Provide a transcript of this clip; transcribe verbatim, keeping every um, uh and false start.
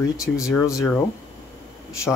three two zero zero. Shot.